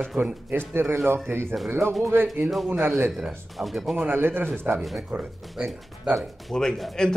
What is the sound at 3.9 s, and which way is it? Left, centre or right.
Speech, right.